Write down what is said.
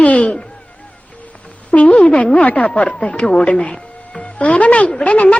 നീ ഇതെങ്ങോട്ടാ പുറത്തേക്ക് ഓടണേ? നേരമായി, ഇവിടെ നിന്ന.